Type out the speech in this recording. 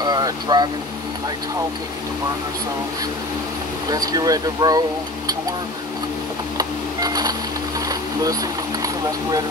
Driving, like talking, get the burger. So let's get ready to roll to work. Little Caesars Pizza, let's get ready.